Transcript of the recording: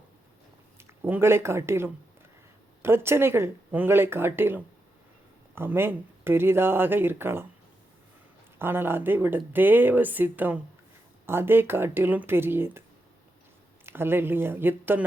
உங்களை காட்டிலும், பிரச்சனைகள் உங்களை காட்டிலும், ஆமென், பெரிதாக இருக்கலாம். ஆனால் அதை விட தேவ சித்தம் அதை காட்டிலும் பெரியது. அல்லேலூயா. யுத்தம்.